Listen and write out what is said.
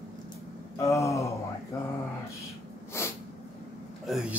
Oh my gosh. These